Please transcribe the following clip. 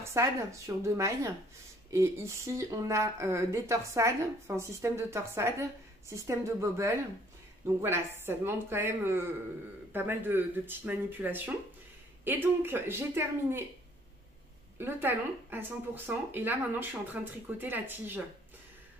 Torsade sur deux mailles. Et ici, on a des torsades, enfin système de torsade, système de bobble. Donc voilà, ça demande quand même pas mal de petites manipulations. Et donc, j'ai terminé le talon à 100%. Et là, maintenant, je suis en train de tricoter la tige.